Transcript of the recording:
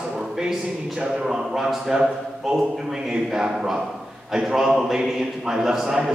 So we're facing each other on rock step, both doing a back rock. I draw the lady into my left side.